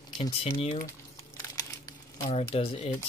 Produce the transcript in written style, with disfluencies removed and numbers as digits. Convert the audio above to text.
continue or does it